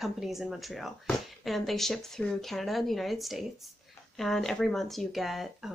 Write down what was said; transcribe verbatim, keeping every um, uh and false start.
Companies in Montreal, and they ship through Canada and the United States, and every month you get